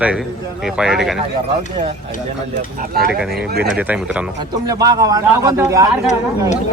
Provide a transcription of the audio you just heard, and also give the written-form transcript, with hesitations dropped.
हे पहा या ठिकाणी बेना देत आहे मित्रांनो. तुमले.